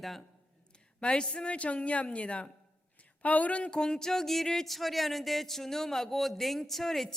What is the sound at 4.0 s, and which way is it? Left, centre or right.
A man's voice, centre.